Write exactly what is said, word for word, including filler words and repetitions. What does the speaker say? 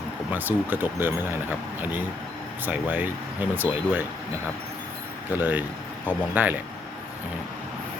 ผมมาสู้กระจกเดิมไม่ได้นะครับ อันนี้ใส่ไว้ให้มันสวยด้วยนะครับ ก็เลยพอมองได้แหละ นะฮะ